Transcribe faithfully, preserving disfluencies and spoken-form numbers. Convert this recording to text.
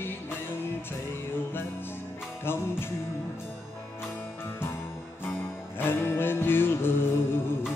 Evening tale that's come true. And when you look.